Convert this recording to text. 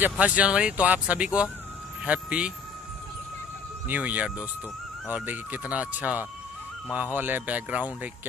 1 जनवरी, तो आप सभी को happy new year दोस्तों। और देखिए कितना अच्छा माहौल है, बैकग्राउंड है।